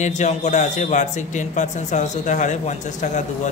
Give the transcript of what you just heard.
এর যে অঙ্কটা আছে, বার্ষিক 10% সরল সুদের হারে 50 টাকা 2।